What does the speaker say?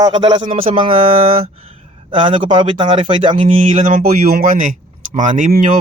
Kadalasan naman sa mga nagpapakabit ng RFID, ang hinihingi lang naman po yung mga name nyo,